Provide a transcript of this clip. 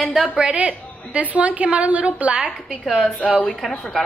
And the breaded, this one came out a little black because we kind of forgot.